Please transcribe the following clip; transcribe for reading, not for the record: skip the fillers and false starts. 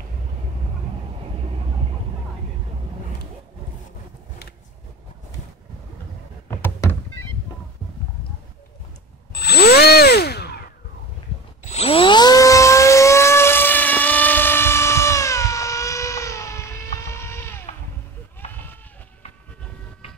(no speech)